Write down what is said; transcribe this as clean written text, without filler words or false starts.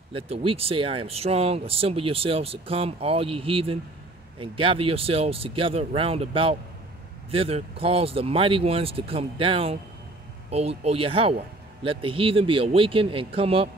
Let the weak say, I am strong. Assemble yourselves to come, all ye heathen, and gather yourselves together round about thither. Cause the mighty ones to come down, O Yahweh. Let the heathen be awakened and come up.